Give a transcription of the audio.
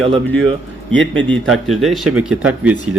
Alabiliyor. Yetmediği takdirde şebeke takviyesiyle.